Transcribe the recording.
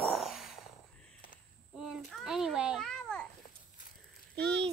And anyway, these.